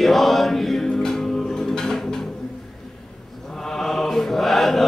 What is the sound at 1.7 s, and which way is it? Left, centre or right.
Music, left.